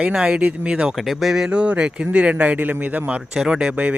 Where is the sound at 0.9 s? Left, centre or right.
Centre; by 3.2 s right.